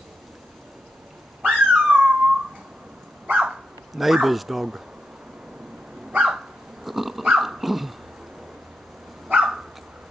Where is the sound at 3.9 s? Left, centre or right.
Centre.